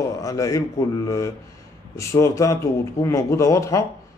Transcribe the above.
الاقي لكم الصورة بتاعته وتكون موجودة واضحة.